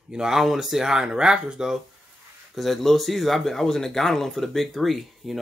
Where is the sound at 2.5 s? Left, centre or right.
Centre.